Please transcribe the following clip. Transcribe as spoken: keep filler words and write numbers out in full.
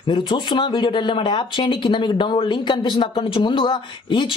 మీరు చూస్తున్న video Telegram app చేయండి, కింద మీకు డౌన్లోడ్ లింక్ కనిపిస్తుంది. అక్కడ నుంచి ముందుగా ఈ.